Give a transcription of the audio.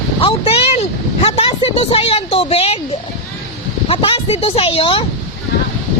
Autel! Hataas dito sa iyo ang tubig? Hataas dito sa iyo?